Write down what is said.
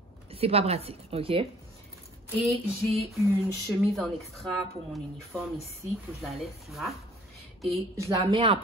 C'est pas pratique, ok? Et j'ai une chemise en extra pour mon uniforme ici, que je la laisse là. Et je la mets à